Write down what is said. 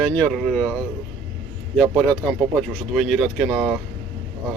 Піонер, я по рядкам побачив, що двойні рядки на.